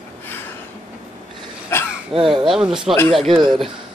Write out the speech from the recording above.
That one must not be that good.